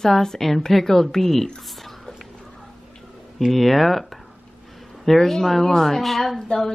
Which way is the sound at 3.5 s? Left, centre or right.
Centre.